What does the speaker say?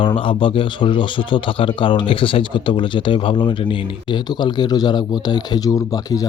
কারণ আব্বাকে শরীর অসুস্থ থাকার কারণে এক্সারসাইজ করতে বলেছে, তাই ভাবলাম এটা নিয়ে নিই। যেহেতু কালকে রোজা রাখবো, তাই খেজুর বাকি যা।